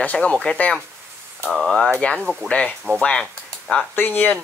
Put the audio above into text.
Nó sẽ có một cái tem ở dán vô củ đề màu vàng. Đó, tuy nhiên.